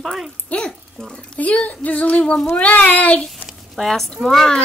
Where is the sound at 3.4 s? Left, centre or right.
Left.